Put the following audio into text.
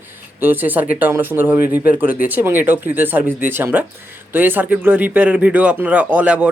তো সেই সার্কিটটা আমরা সুন্দরভাবে রিপেয়ার করে দিয়েছি এবং এটাও ফ্রিতে সার্ভিস দিয়েছি আমরা। তো এই সার্কিটগুলো রিপেয়ারের ভিডিও আপনারা অল অ্যাবাউট।